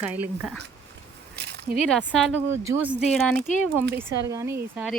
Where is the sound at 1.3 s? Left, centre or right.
Right.